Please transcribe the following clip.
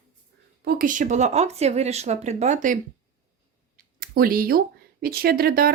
Поки ще була акція, вирішила придбати олію від «Щедрий дар».